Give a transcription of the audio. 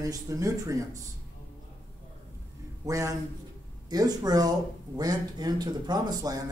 The nutrients. When Israel went into the Promised Land,